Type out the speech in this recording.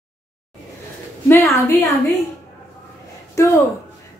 मैं आ गई, आ गई। तो।